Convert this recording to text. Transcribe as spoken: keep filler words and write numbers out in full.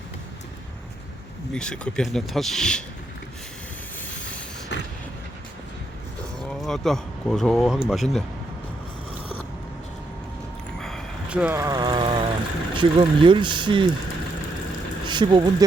믹스커피 한 잔 타시. 아따, 고소하게 맛있네. 자, 지금 열 시 십오 분.